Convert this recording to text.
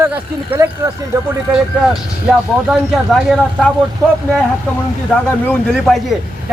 असतील, कलेक्टर असतील, deputy collector, या बौद्धांच्या जागेला ताबडतोब न्याय हक्क म्हणून ती जागा मिळवून दिली पाहिजे.